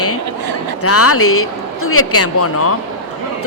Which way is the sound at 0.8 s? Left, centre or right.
Left.